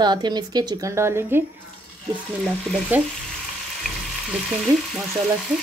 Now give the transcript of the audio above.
साथ ही हम इसके चिकन डालेंगे बिस्मिल्लाह की बरकत। देखेंगे माशाल्लाह से।